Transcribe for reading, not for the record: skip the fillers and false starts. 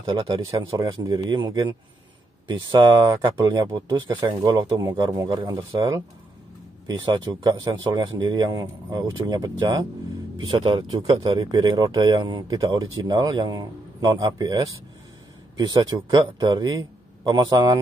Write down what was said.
Adalah dari sensornya sendiri, mungkin bisa kabelnya putus kesenggol waktu bongkar-bongkar undersell, bisa juga sensornya sendiri yang ujungnya pecah, bisa juga dari bearing roda yang tidak original, yang non ABS, bisa juga dari pemasangan